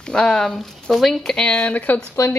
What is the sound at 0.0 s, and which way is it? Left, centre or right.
Speech, centre.